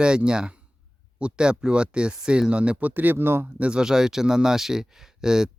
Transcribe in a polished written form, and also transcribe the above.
Середня утеплювати сильно не потрібно, незважаючи на наші.